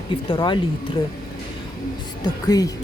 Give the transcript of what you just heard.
1,5 літри. Ось такий.